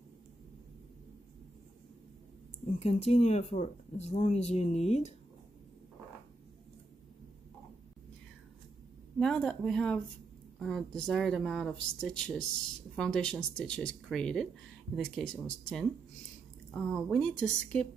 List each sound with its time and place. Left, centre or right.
2.6 s speech: left
9.2 s speech: centre